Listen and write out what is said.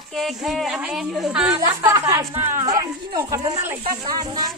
के घर में खाना पकाना। गिनो ओंखारदों नालाय। पकाना।